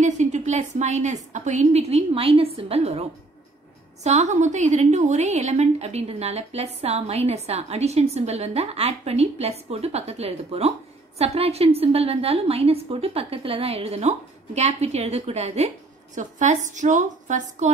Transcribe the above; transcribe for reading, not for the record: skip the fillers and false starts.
Minus into plus minus, அப்போ in between minus symbol வரும். So ஆக மொத்தம் இது ரெண்டும் ஒரே எலமெண்ட் அப்படின்றதுனால பிளஸ்ஸா மைனஸா, அடிஷன் சிம்பிள் வந்தா ஆட் பண்ணி பிளஸ் போட்டு பக்கத்துல எழுத போறோம். சப்ராக்ஷன் சிம்பிள் வந்தாலும் மைனஸ் போட்டு பக்கத்துல தான் எழுதணும், கேப் விட்டு எழுதக்கூடாது. So first row first